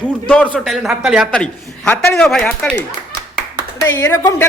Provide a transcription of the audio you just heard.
দুর্ধর্ষ ট্যালেন্ট। হাততালি, হাততালি, হাততালি দাও ভাই, হাততালি। এটা এরকম।